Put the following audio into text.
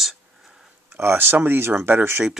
Some of these are in better shape.